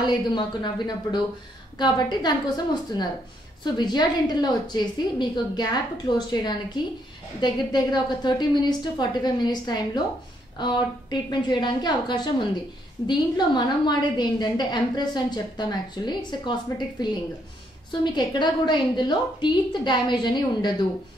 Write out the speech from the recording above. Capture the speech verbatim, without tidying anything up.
బాగాలేదు మాకు నవ్వినప్పుడు కాబట్టి దానికోసం వస్తున్నారు. సో విజయ డెంటల్లో వచ్చేసి మీకు గ్యాప్ క్లోజ్ చేయడానికి దగ్గర దగ్గర ఒక thirty minutes to forty five minutes టైంలో ట్రీట్మెంట్ చేయడానికి అవకాశం ఉంది. దీంట్లో మనం వాడేది ఏంటంటే ఎంప్రెస్ అని చెప్తాం. Actually it's a cosmetic filling. So మీకు ఎక్కడా కూడా ఇందులో టీత్ డ్యామేజ్ అని ఉండదు.